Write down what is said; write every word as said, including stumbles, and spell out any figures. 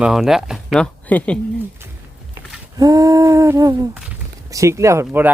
มาหนแล้วเนาะ สิกแล้วบ่